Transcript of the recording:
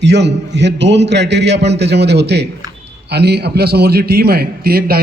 Young हे दोन criteria पण त्याच्यामध्ये होते आणि आपल्यासमोर जी टीम आहे ती एक.